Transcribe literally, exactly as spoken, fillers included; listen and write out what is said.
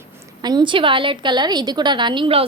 మంచి violet colour. ఇది కూడా రన్నింగ్ బ్లౌజ్.